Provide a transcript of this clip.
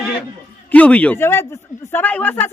কি অভিযোগ? সবাই।